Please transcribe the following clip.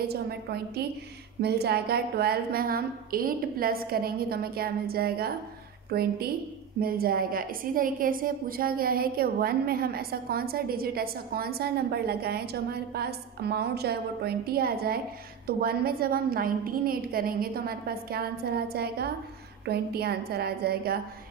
जो हमें 20 मिल जाएगा। 12 में हम 8 प्लस करेंगे तो हमें क्या मिल जाएगा, 20 मिल जाएगा। इसी तरीके से पूछा गया है कि 1 में हम ऐसा कौन सा डिजिट, ऐसा कौन सा नंबर लगाएं जो हमारे पास अमाउंट जो है वो 20 आ जाए। तो 1 में जब हम 19 ऐड करेंगे तो हमारे पास क्या आंसर आ जाएगा, 20 आंसर आ जाएगा।